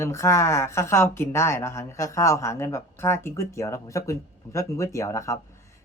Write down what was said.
ค่าข้าวกินได้นะหาเงินค่าข้าวหาเงินแบบค่ากินก๋วยเตี๋ยวนะผมชอบกินก๋วยเตี๋ยวนะครับ